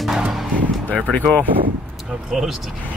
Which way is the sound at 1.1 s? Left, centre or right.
Left.